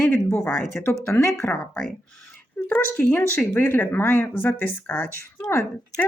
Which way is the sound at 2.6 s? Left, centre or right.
Left.